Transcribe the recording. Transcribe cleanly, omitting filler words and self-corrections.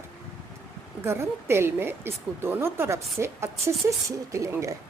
गरम तेल में इसको दोनों तरफ से अच्छे से सेक लेंगे।